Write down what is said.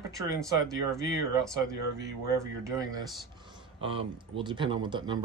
Temperature inside the RV or outside the RV, wherever you're doing this, will depend on what that number.